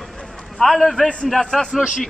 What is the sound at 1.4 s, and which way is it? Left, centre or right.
Speech, centre.